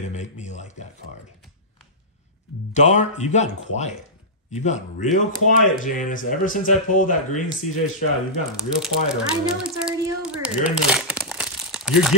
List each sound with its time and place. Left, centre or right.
0.1 s speech: left
2.7 s speech: left
8.6 s speech: centre